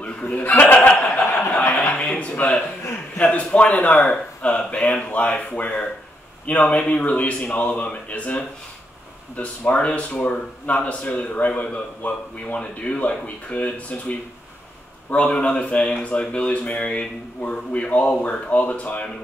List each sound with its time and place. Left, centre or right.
0.0 s chuckle: left
0.5 s speech: left
0.8 s chuckle: left
2.1 s a sound: left
3.2 s a man's voice: left